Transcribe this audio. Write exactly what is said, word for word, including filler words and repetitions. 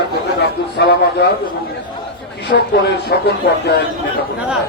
Advocate Abdul Salam Azad এবং কৃষক দলের সকল পর্যায়ের নেতা।